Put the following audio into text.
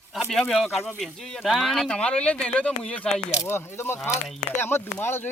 આ બે બે કાઢવા બેસજો યાર. તાણી. તમારો એટલે મેલ્યો તો મુએ ચાઈ યાર. ઓહ, એ તો હા, નહીં યાર. તેમાં ધુમાડો જોઈ.